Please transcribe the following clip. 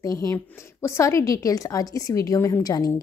हैं, वो सारी डिटेल्स आज इस वीडियो में हम जानेंगे।